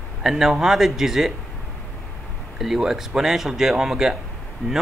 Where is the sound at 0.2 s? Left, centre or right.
Centre.